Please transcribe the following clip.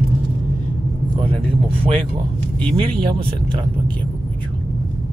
Con el mismo fuego. Y miren, ya vamos entrando aquí a Cocucho.